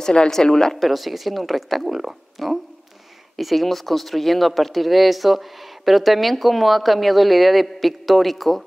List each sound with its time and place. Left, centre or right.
0.3 s a woman's voice: centre
0.7 s speech: centre